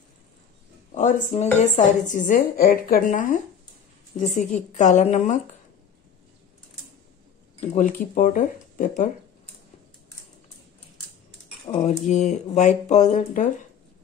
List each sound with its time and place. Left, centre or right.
0.9 s a woman's voice: left
7.6 s a woman's voice: left
11.6 s speech: left